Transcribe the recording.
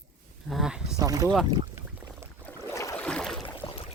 สองตัว